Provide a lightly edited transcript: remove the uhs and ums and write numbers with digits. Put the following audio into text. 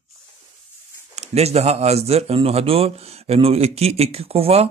ليش daha azdır؟ انه هدول انه iki kova.